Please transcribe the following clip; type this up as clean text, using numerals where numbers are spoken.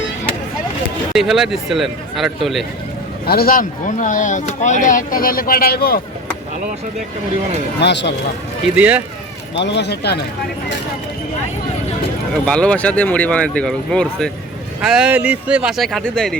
ফেলাই দিচ্ছিলেন আর টোলে। আরে যান ফোন কয়টা একটা যাইলে কয়টা আইবো? ভালোবাসা দিয়ে একটা মুড়ি বানাবে। মাশাআল্লাহ। কি দিয়ে? ভালোবাসার টানে। ভালোবাসা দিয়ে মুড়ি বানাইতে পারো মরছে। নিশ্চয়ই বাসায় খাতে দেয়নি।